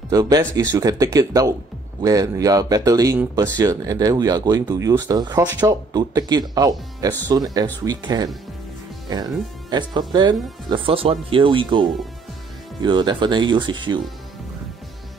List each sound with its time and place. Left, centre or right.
0.1 s speech: centre
9.7 s speech: centre